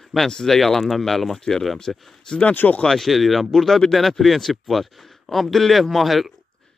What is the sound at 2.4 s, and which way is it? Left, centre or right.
Speech, left.